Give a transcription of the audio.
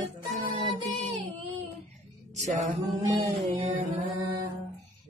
बता दे चाहूं मैं या ना।